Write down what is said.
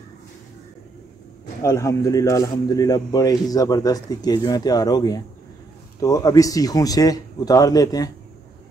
अल्हम्दुलिल्लाह अल्हम्दुलिल्लाह, बड़े ही ज़बरदस्त टिक्के जो हैं तैयार हो गए हैं। तो अभी सीखों से उतार लेते हैं।